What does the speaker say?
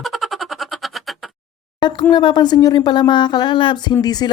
At kung napapansin nyo rin pala mga kalalabs, hindi sila